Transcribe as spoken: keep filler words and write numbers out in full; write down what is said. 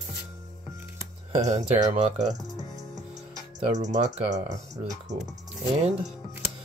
Darumaka. Darumaka, really cool. And